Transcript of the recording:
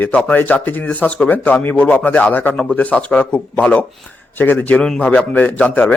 তো আপনারা এই চারটি জিনিস সার্চ করবেন। তো আমি বলবো আপনাদের আধার কার্ড নম্বর দিয়ে সার্চ করা খুব ভালো, সেক্ষেত্রে জেনুইনভাবে আপনারা জানতে পারবেন।